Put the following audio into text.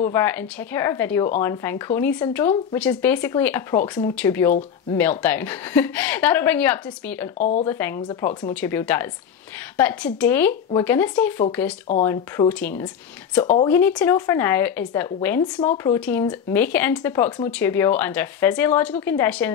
Over and check out our video on Fanconi syndrome, which is basically a proximal tubule meltdown. That'll bring you up to speed on all the things the proximal tubule does. But today we're going to stay focused on proteins. So all you need to know for now is that when small proteins make it into the proximal tubule under physiological conditions,